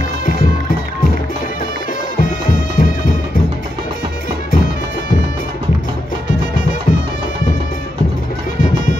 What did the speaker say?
(no speech)